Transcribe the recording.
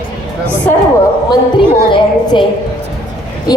सर्व मंत्री महोदयांचे.